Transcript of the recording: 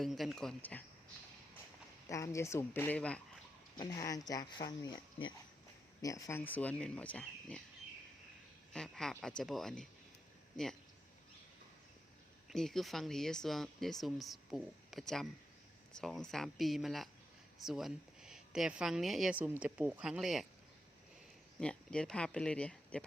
บิ่งกันก่อนจ้ะ ตามยายสุ่มไปเลยว่า มันห่างจากฝั่งเนี่ย ฝั่งสวนแม่นบ่จ้ะ เนี่ย ภาพอาจจะบ่อันนี้ เนี่ย นี่คือฝั่งที่ยายสุ่มปลูกประจำ 2-3 ปีมาละ สวน แต่ฝั่งเนี้ยยายสุ่มจะปลูกครั้งแรก เนี่ย เดี๋ยวพาไปเลย เดี๋ยว